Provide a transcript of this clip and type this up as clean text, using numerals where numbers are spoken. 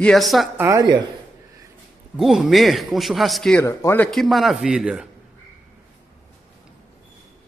E essa área gourmet com churrasqueira. Olha que maravilha.